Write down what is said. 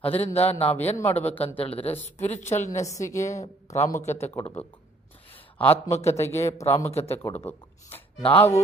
ಅದರಿಂದ ನಾವೇನು ಮಾಡಬೇಕಂತ ಹೇಳಿದ್ರೆ, ಸ್ಪಿರಿಚುವಲ್ನೆಸ್ಸಿಗೆ ಪ್ರಾಮುಖ್ಯತೆ ಕೊಡಬೇಕು, ಆತ್ಮಕತೆಗೆ ಪ್ರಾಮುಖ್ಯತೆ ಕೊಡಬೇಕು. ನಾವು.